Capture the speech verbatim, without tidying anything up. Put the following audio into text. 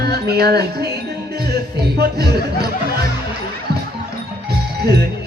เมียล่ะ ไม่ใช่ดึงดื้อเพราะถือคำมัน คืน